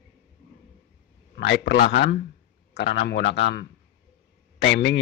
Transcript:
Naik perlahan karena menggunakan timing.